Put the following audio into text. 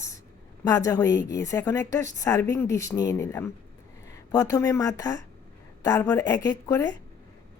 ভাজা হয়ে গিয়েছে। এখন একটা সার্ভিং ডিশ নিয়ে নিলাম। প্রথমে মাথা, তারপর এক এক করে।